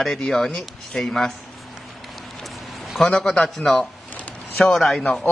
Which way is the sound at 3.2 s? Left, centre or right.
Centre.